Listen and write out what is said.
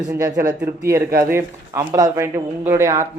செஞ்சால் சில திருப்தியே இருக்காது. 50வது பாயிண்ட்டு, உங்களுடைய ஆத்ம.